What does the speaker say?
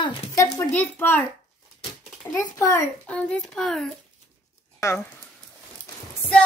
Except for this part. This part. On this part. Oh. So.